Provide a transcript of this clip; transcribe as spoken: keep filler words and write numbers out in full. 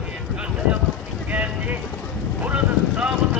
Özel yapısı geldi. Buranın zabıta.